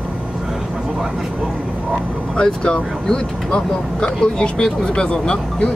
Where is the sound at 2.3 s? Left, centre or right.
Left.